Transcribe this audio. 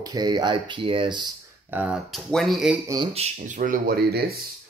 4K IPS 28 inch is really what it is.